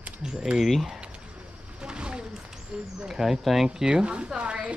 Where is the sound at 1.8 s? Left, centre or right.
Right.